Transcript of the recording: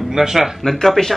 Na siya. Nagkape siya.